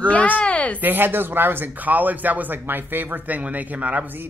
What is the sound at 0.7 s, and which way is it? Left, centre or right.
Speech, right.